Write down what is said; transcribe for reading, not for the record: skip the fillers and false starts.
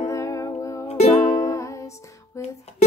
Will rise with.